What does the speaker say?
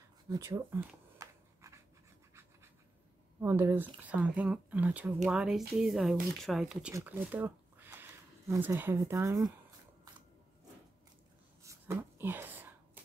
Not sure. Oh, there is something, not sure what is this. I will try to check later once I have time. So yes.